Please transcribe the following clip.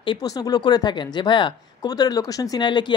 এই প্রশ্নগুলো করে থাকেন যে ভাইয়া কবুতরের লোকেশন চিনাইলে কি